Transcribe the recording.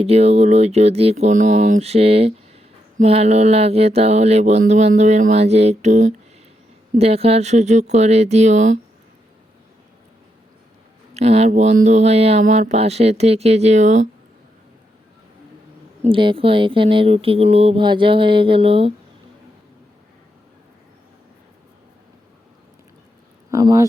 ভিডিওগুলো যদি কোনো অংশে ভালো লাগে তাহলে বন্ধুবান্ধবের মাঝে একটু দেখার সুযোগ করে দিও, আর বন্ধু হয়ে আমার পাশে থেকে যেও। দেখো এখানে রুটিগুলো ভাজা হয়ে গেল। আমার।